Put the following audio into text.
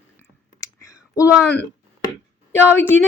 Ulan ya yine.